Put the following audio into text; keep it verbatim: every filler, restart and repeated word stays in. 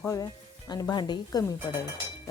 व्हाव्या आणि भांडेही कमी पडावे.